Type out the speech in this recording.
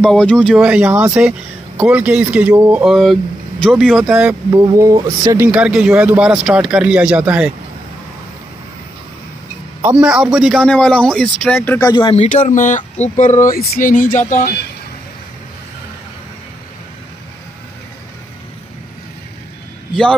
बावजूद जो है यहाँ से खोल के इसके जो भी होता है वो सेटिंग करके जो है दोबारा स्टार्ट कर लिया जाता है। अब मैं आपको दिखाने वाला हूँ इस ट्रैक्टर का जो है मीटर। मैं ऊपर इसलिए नहीं जाता, या।